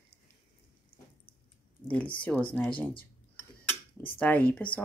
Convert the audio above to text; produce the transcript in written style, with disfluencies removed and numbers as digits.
Delicioso, né, gente? Está aí, pessoal.